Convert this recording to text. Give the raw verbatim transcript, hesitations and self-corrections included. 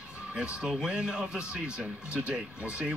It's the win of the season to date. We'll see.